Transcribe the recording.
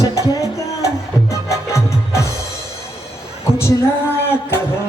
शक्य आहे का? कुछ ना कहूँ.